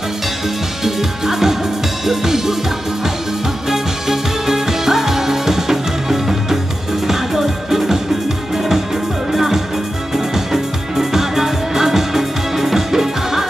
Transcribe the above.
그립다고 그리우다. 아버지 뭐다 사랑합니다.